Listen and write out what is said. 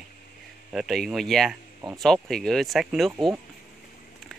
Để trị ngoài da, còn sốt thì cứ sát nước uống.